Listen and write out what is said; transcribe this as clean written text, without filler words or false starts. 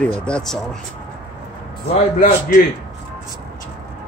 That's all. Dry blood gate.